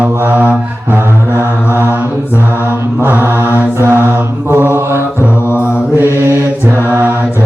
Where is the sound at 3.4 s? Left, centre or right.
Left.